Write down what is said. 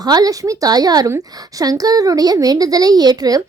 மகாலட்சுமி தாயாரும் சங்கரருடைய வேண்டுதலை ஏற்று